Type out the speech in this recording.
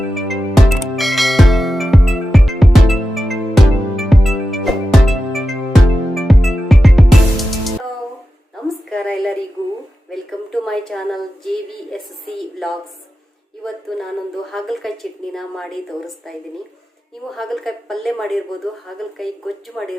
ನಮಸ್ಕಾರ ಎಲ್ಲರಿಗೂ, welcome to my channel JVSC vlogs. ಇವತ್ತು ನಾನೊಂದು ಹಾಗಲಕಾಯಿ ಚಟ್ನಿನ ಮಾಡಿ ತೋರಿಸ್ತಾ ಇದ್ದೀನಿ. ನೀವು ಹಾಗಲಕಾಯಿ ಪಲ್ಯ ಮಾಡಿರ್ಬೋದು, ಹಾಗಲಕಾಯಿ ಗೊಜ್ಜು.